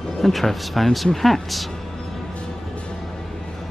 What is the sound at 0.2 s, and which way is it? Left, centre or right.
Speech, centre.